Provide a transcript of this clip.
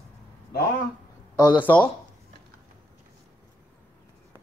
No? Oh, that's all?